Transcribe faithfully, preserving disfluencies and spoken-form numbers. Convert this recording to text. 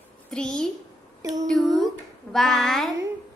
Three, two, one.